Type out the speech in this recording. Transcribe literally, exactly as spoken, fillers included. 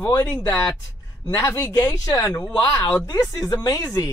Avoiding that navigation. Wow, this is amazing.